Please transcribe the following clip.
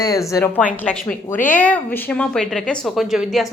0 point Lakshmi ஒரே விஷயமா போயிட்டுருக்கு. ஸோ கொஞ்சம் வித்தியாசம்.